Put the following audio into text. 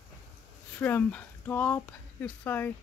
From top, if I